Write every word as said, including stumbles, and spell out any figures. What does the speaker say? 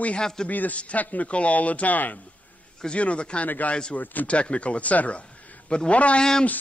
We have to be this technical all the time? Because you know the kind of guys who are too technical, et cetera. But what I am